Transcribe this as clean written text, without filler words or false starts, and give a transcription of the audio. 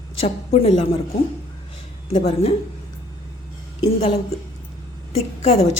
சப்புன்னு இல்லாமல் இருக்கும். இந்த பாருங்கள், இந்த அளவுக்கு திக்காக அதை வச்சு.